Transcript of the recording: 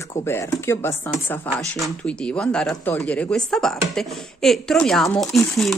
Coperchio, abbastanza facile, intuitivo, andare a togliere questa parte e troviamo i filtri.